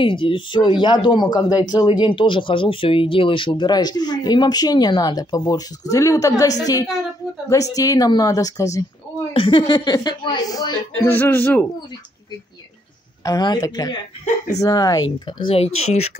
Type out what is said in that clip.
Все, я дома, когда и целый день тоже хожу, все и делаешь, и убираешь. Им общения надо побольше, сказать. Или вот так гостей. Гостей нам надо, сказать. Ой, ой, ой, ой. Жужу. Курочки какие. Ага, такая. Заинька, зайчишка.